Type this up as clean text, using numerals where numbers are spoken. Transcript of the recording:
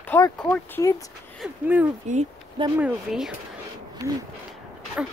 Parkour Kids movie, the movie.